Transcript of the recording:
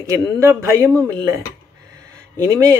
எந்த பயமும் இல்லை. இனிமே.